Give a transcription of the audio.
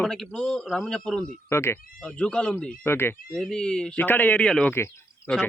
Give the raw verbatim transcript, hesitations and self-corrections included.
మనకి ఇప్పుడు రామంజపూర్ ఉంది. ఓకే. జూకాల్ ఉంది. ఓకే. ఏది? ఇక్కడ ఏరియాలు, ఓకే ఓకే.